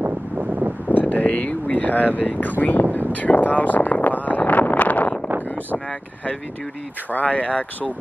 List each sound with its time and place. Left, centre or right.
0.0 s wind noise: right
0.8 s speech: left
3.1 s a sound: left
7.1 s speech: left